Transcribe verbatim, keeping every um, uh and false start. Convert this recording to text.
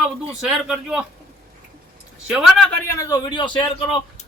વધુ શેર કરજો. સેવાના કાર્યને જો વિડીયો શેર કરો.